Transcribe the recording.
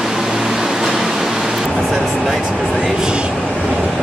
I said it's nice because the AC.